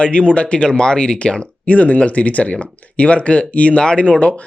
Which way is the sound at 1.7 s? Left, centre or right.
Left.